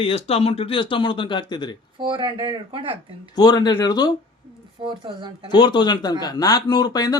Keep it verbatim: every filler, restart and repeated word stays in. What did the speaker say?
ಎಷ್ಟು ಅಮೌಂಟ್ ಹಿಡಿದು ಎಷ್ಟು ಅಮೌಂಟ್ ತನಕ ಹಾಕ್ತಿದ್ರಿ? ಫೋರ್ ಹಂಡ್ರೆಡ್ ಹಿಡ್ಕೊಂಡು ಹಾಕ್ತೇನೆ ರೀ. ಫೋರ್ ಹಂಡ್ರೆಡ್ ಹಿಡಿದು four thousand. Four thousand ತನಕ, ನಾಲ್ಕುನೂರು ರೂಪಾಯಿಂದ.